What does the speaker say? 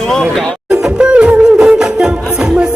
గుర్తులందిద్దాం.